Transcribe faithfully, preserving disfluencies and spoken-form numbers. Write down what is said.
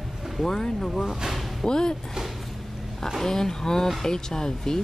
Where in the world? What? In-home H I V.